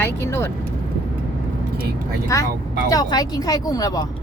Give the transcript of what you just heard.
กินโดด เค้กใครจะเข้าเป้า เจ้าใครกินไข่กุ้งแล้วบ่?